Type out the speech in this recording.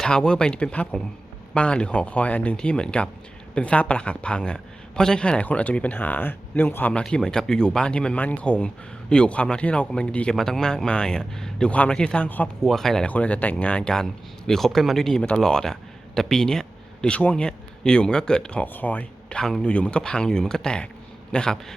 Tower ใบนี้เป็นภาพของบ้านหรือหอคอยอันนึงที่เหมือนกับเป็นซากปรักหักพังอะ่ะ เพราะฉะนั้นใครหลายคนอาจจะมีปัญหาเรื่องความรักที่เหมือนกับอยู่ๆบ้านที่มันมั่นคง อยู่ๆความรักที่เรากำลังดีกันมาตั้งมากมายอ่ะ หรือความรักที่สร้างครอบครัวใครหลายๆคนอาจจะแต่งงานกัน หรือคบกันมาด้วยดีมาตลอดอ่ะ แต่ปีเนี้ยหรือช่วงเนี้ยอยู่ๆมันก็เกิดหอคอยพังอยู่ๆมันก็พังอยู่ๆมันก็แตกนะครับ